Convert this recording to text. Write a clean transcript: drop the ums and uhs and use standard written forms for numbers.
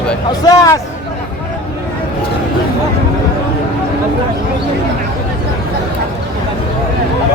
ভাই।